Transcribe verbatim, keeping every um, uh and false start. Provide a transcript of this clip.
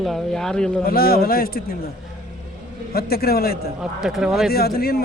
ಯಾರು ಇಲ್ಲ. ಹೊಲ ಹೊಲ ಎಷ್ಟಿತ್ತು ನಿಮ್ದು? ಹತ್ತು ಎಕರೆ ಹೊಲ ಇತ್ತು. ಹತ್ತು ಎಕರೆ ಹೊಲ ಇತ್ತು. ಅದನ್ನ ಏನು?